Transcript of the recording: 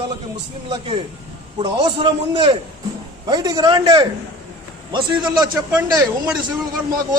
వాళ్ళకి, ముస్లింలకి ఇప్పుడు అవసరం ఉంది. బయటికి రండి, మసీదుల్లో చెప్పండి, ఉమ్మడి సివిల్ కోడ్ మాకు.